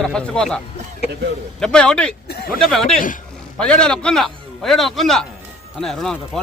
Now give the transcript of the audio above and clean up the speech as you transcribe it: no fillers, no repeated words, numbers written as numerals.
First కోత 71, 171, 17 ఒక్కందా, 17 ఒక్కందా అన్న. రుణాలు.